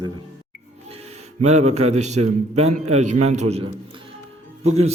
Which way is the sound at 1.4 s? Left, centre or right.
Right.